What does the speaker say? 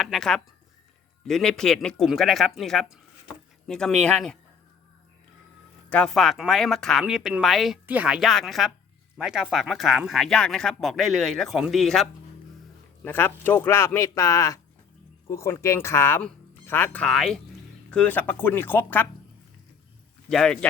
นะครับ หรือในเพจในกลุ่มก็ได้ครับนี่ครับ นี่ก็มีฮะเนี่ย กาฝากไม้มะขามนี่เป็นไม้ที่หายากนะครับ ไม้กาฝากมะขามหายากนะครับ บอกได้เลยและของดีครับ นะครับ โชคลาภเมตตา คือคนเกงขามค้าขาย คือสรรพคุณนี่ครบครับ อย่า